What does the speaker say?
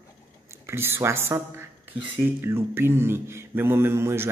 Plis 60 ki se loupin ni. Men mwen menm mwen jwe.